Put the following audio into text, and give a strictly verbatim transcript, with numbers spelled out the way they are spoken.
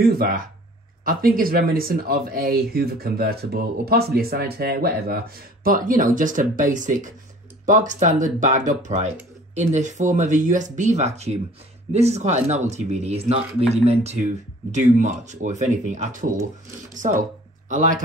Hoover. I think it's reminiscent of a Hoover convertible or possibly a Sanitaire, whatever. But, you know, just a basic bog standard bagged upright in the form of a U S B vacuum. This is quite a novelty, really. It's not really meant to do much, or if anything at all. So, I like